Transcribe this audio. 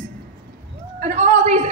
And all these